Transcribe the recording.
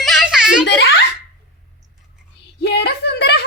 സുന്ദര, എടാ സുന്ദര.